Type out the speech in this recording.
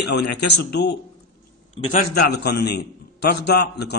أو انعكاس الضوء بتخضع لقانونين، تخضع.